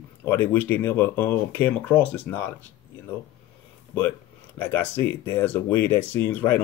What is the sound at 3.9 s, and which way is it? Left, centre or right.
Speech, centre.